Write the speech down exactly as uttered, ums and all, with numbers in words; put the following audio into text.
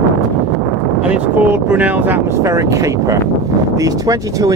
And it's called Brunel's Atmospheric Caper. These twenty-two